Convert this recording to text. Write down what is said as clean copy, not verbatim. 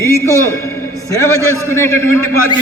నీకు సేవ చేసుకునేటటువంటి బాధ్యత.